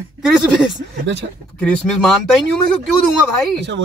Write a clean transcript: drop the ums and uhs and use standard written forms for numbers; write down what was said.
Christmas. Christmas मानता ही नहीं हूँ मैं, क्यों दूंगा भाई? अच्छा।